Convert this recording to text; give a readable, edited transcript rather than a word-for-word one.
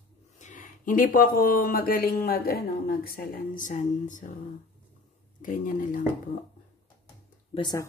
Hindi po ako magaling magsalansan. So, ganyan na lang po. Basa.